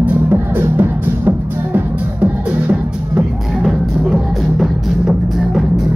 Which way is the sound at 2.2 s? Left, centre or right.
Centre.